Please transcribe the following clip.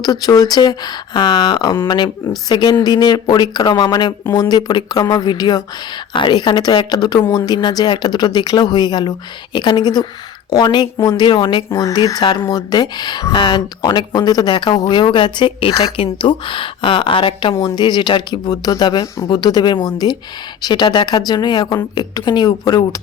তো চলছে মানে সেকেন্ড দিনের পরিক্রমা, মানে মন্দির পরিক্রমা ভিডিও। আর এখানে তো একটা দুটো মন্দির না যে একটা দুটো দেখলেও হয়ে গেল। এখানে কিন্তু অনেক মন্দির, অনেক মন্দির, যার মধ্যে অনেক মন্দির তো দেখা হয়েও গেছে। এটা কিন্তু আর একটা মন্দির, যেটা আর কি বুদ্ধদেবের মন্দির, সেটা দেখার জন্যই এখন একটুখানি উপরে উঠতে।